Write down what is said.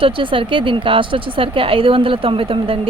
వచ్చేసరికి దీని కాస్ట్ వచ్చేసరికి 599 అండి.